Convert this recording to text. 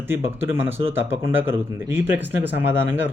ప్రతి భక్తుడి మనసులో తప్పకుండా కలుగుతుంది. ఈ ప్రశ్నకు సమాధానంగా.